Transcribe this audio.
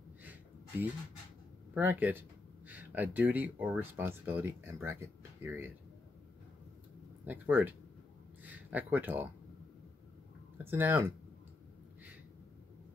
B, bracket, a duty or responsibility, end bracket, period. Next word, acquittal. That's a noun.